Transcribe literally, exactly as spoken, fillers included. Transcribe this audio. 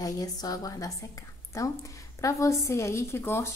Aí é só aguardar secar. Então, pra você aí que gosta